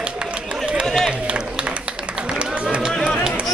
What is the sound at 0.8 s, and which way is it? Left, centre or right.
Run, centre.